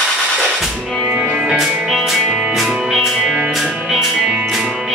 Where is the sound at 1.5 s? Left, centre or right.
Centre.